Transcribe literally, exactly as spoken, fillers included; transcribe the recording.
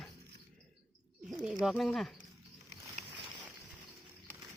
อีกดอกหนึงค่ะ